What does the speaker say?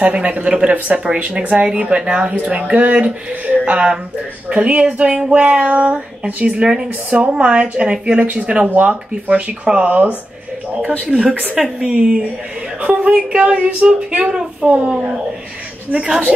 Having like a little bit of separation anxiety, but now he's doing good. Kaliah is doing well, and she's learning so much, and I feel like she's gonna walk before she crawls. Look how she looks at me. Oh my god, you're so beautiful. Look how she